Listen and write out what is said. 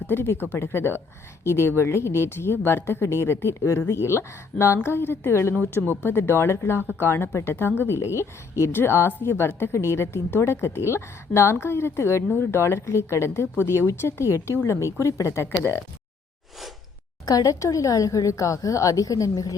தெரிவிக்கப்படுகிறது. இதேவேளை நேற்றைய வர்த்தக நேரத்தின் இறுதியில் $4,730 காணப்பட்ட தங்க விலை இன்று ஆசிய வர்த்தக நேரத்தின் தொடக்கத்தில் $4,800 கடந்து புதிய உச்சத்தை எட்டியுள்ளமை குறிப்பிடத்தக்கது. கடற்தொழிலாளர்களுக்காக அதிக நன்மைகளை.